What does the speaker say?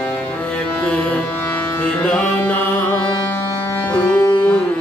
एक खिलौना।